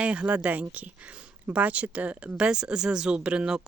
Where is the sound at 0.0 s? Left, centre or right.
Right.